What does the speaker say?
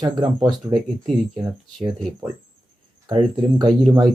Instagram പോസ്റ്റിലൂടെ എത്തിയിരിക്കുകയാണ് ശ്വേത ഇപ്പോൾ. കഴുത്തിലും കയ്യിലുമായി.